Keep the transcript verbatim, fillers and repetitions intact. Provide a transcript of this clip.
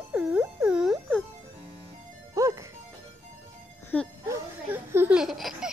Look.